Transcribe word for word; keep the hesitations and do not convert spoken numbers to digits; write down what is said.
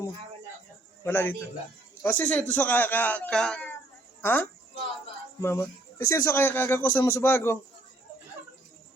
Wala dito. O, sisi, ito so kaya ka, ka, ha? Mama. Kasi so kaya kagakusan mo sa bago.